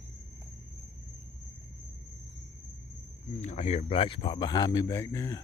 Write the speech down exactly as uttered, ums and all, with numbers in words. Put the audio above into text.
I hear a black spot behind me back there.